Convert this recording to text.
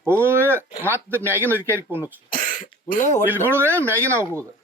ಹೋಗುದು ಮತ್ತೆ ಮ್ಯಾಗಿನ ಅಧಿಕಾರಿಗೆ ಫೋನ್ ಹಚ್ಚು. ಇಲ್ಲಿ ಬಿಡುದ್ರೆ ಮ್ಯಾಗಿನ ಹೋಗುದು.